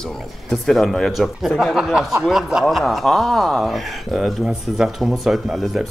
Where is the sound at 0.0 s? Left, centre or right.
Centre.